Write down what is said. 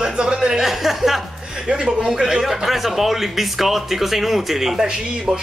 Senza prendere niente. Io tipo comunque io ho preso polli, biscotti, cose inutili. Vabbè, cibo.